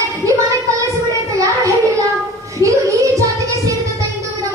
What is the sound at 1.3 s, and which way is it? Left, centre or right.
Child singing, right.